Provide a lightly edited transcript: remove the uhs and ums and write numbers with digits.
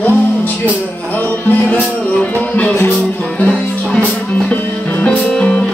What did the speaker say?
Won't you help me, little woman?